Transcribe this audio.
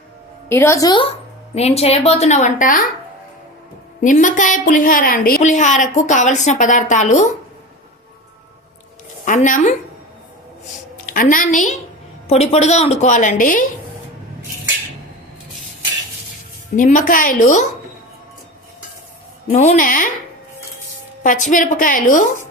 ఈరోజు నేను చేయబోతున్న వంట నిమ్మకాయ పులిహోర అండి. పులిహోరకు కావలసిన పదార్థాలు: అన్నం. అన్నాన్ని పొడి పొడిగా వండుకోవాలండి. నిమ్మకాయలు, నూనె, పచ్చిమిరపకాయలు.